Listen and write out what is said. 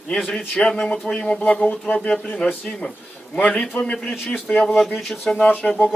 Неизреченному Твоему благоутробию приносимым, молитвами Пречистыя Владычицы нашея.